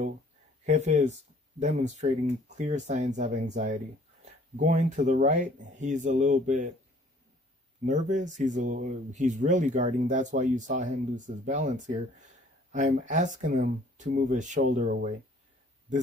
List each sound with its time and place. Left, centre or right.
0.7 s speech: right
7.8 s speech: right